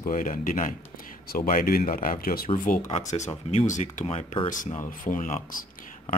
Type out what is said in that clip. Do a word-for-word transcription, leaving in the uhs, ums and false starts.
Go ahead and deny. So by doing that, I've just revoked access of music to my personal phone locks.